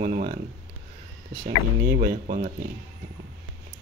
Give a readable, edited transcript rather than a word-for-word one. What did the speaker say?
Teman-teman. Terus yang ini banyak banget nih.